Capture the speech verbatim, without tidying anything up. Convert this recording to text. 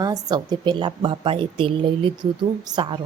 સૌથી પહેલાં બાપાએ તેલ લઈ લીધું હતું સારું.